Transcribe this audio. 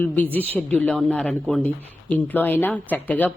Busy షెడ్యూల్లో ఉన్నారనుకోండి, ఇంట్లో అయినా చక్కగా.